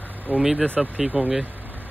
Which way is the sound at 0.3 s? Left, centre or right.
Right.